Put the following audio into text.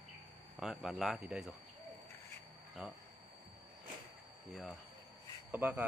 Đấy, bán lá thì đây rồi. Đó. Thì các bác.